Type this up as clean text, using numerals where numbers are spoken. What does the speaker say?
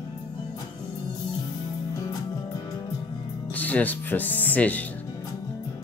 Just precision.